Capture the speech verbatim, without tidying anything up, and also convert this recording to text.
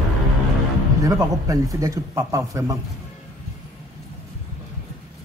Je n'avais pas encore planifié d'être papa vraiment.